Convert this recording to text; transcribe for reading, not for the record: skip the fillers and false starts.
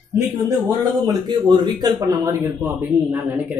இன்னைக்கு வந்து ஓரளவு உங்களுக்கு ஒரு ரீகால் பண்ண மாதிரி இருக்கும் அப்படின்னு நான் நினைக்கிறேன்.